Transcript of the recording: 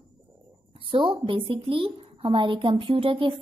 So basically हमारे computer के।